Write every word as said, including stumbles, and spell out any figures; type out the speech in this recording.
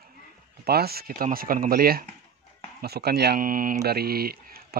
Lepas, kita masukkan kembali ya. Masukkan yang dari.